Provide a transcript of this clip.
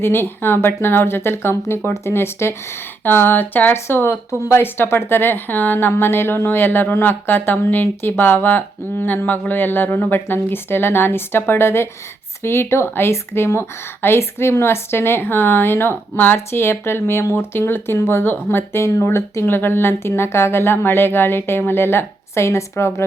But ನಾನು ಅವ್ರ ಜೊತೇಲಿ ಕಂಪ್ನಿ ಕೊಡ್ತೀನಿ ಅಷ್ಟೇ. ಚಾಟ್ಸು ತುಂಬ ಇಷ್ಟಪಡ್ತಾರೆ ನಮ್ಮ ಮನೇಲೂ ಎಲ್ಲರೂ, ಅಕ್ಕ, ತಮ್ಮನ ಹೆಂಡ್ತಿ, ಭಾವ, ನನ್ನ ಮಗಳು ಎಲ್ಲರೂ. ಬಟ್ ನನಗಿಷ್ಟ ಇಲ್ಲ. ನಾನು ಇಷ್ಟಪಡೋದೇ sweet, ice cream. Ice ಕ್ರೀಮ್ನು ಅಷ್ಟೇ, ಏನೋ ಮಾರ್ಚಿ, ಏಪ್ರಿಲ್, ಮೇ 3 ತಿಂಗಳು ತಿನ್ಬೋದು. ಮತ್ತು ಇನ್ನು ಉಳಿದ ತಿಂಗ್ಳುಗಳು ನಾನು ತಿನ್ನೋಕ್ಕಾಗಲ್ಲ, ಮಳೆ ಗಾಳಿ ಟೈಮಲ್ಲೆಲ್ಲ ಸೈನಸ್ ಪ್ರಾಬ್ಲಮ್.